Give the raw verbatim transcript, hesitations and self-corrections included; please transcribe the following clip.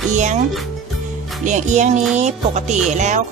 เอียง เหลียงเอียงนี้ปกติแล้ว